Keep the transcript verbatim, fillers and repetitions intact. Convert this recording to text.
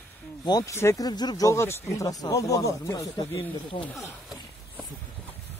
Монтип секирип жүрүп жолго түштүм трассага. Болду, болду. Мына үстү кийимдер полностью.